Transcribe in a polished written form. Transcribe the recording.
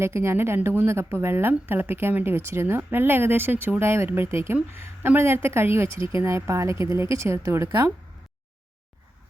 ഞാൻ 2-3 കപ്പ് വെള്ളം തിളപ്പിക്കാൻ വേണ്ടി വെച്ചിരുന്നു. വെള്ളം ഏകദേശം ചൂടായി വരുമ്പോഴത്തേക്കും നമ്മൾ നേരത്തെ കഴുകി വെച്ചിരിക്കുന്ന പാലയ്ക്ക് ഇതിലേക്ക് ചേർത്ത് കൊടുക്കാം.